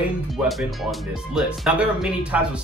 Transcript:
Weapon on this list. Now, there are many types of